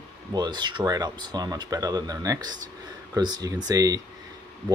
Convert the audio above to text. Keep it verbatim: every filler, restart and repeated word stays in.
was straight up so much better than the next, because you can see.